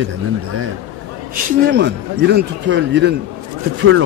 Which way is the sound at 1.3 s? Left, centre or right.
Right.